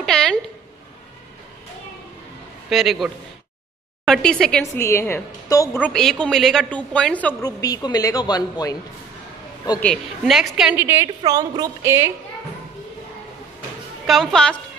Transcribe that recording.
And very good. 30 seconds लिए हैं तो ग्रुप ए को मिलेगा 2 पॉइंट्स और ग्रुप बी को मिलेगा 1 point. Okay, next candidate from group A, come fast.